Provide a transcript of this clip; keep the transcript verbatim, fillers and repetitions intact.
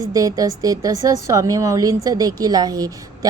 देत असते. तसंच स्वामी माऊलींचं देखील आहे. त्या.